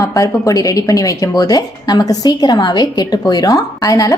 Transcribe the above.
பருப்பு பொடி ரெடி பண்ணி வைக்கும்போது நமக்கு சீக்கிரமாகவே கெட்டு போயிடும். அதனால